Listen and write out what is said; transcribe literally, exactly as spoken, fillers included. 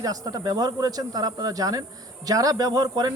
রাস্তাটা ব্যবহার করেছেন তারা আপনারা জানেন, যারা ব্যবহার করেন।